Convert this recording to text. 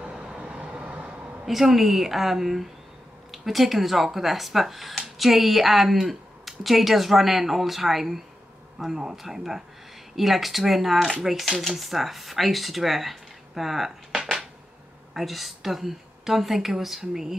It's only, we're taking the dog with us, but Jay does running all the time. Well, not all the time, but he likes doing races and stuff. I used to do it, but I just don't think it was for me.